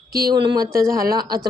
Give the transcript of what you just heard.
की उन्मत्त झाला.